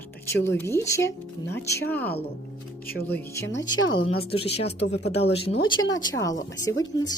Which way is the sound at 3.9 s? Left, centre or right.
Left.